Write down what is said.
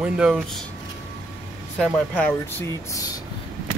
Windows, semi-powered seats.